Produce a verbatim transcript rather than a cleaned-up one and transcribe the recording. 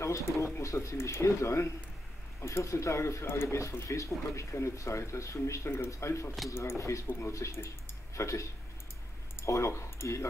Ausgedruckt muss da ziemlich viel sein. Und vierzehn Tage für A G Bs von Facebook habe ich keine Zeit. Das ist für mich dann ganz einfach zu sagen, Facebook nutze ich nicht. Fertig. Brauche ich auch die